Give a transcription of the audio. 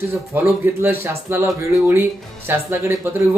Follow up घेतलं, शासनाला वेळोवेळी शासनाकडे पत्रव्यवहार.